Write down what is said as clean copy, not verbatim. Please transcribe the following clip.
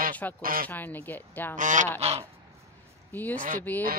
Truck was trying to get down back. You used to be able